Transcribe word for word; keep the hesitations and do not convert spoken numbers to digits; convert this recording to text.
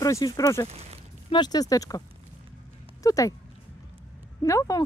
Prosisz, proszę. Masz ciasteczko. Tutaj. No,